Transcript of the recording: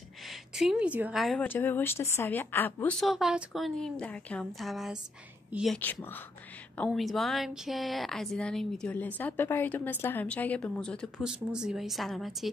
تو این ویدیو قراره راجع به رشد سریع ابرو صحبت کنیم در کمتر از یک ماه و امیدوارم که از دیدن این ویدیو لذت ببرید و مثل همیشه اگه به موضوعات پوست، مو، زیبایی، سلامتی.